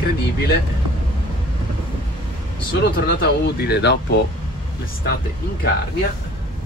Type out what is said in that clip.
Incredibile. Sono tornato a Udine dopo l'estate in Carnia.